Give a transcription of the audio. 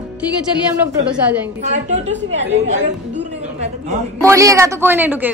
ठीक है, चलिए हम लोग टोटो से आ जाएंगे। हाँ, टोटो से भी आ जाएंगे, अगर दूर नहीं हो पाया तो बोलिएगा तो कोई नहीं रुकेगा।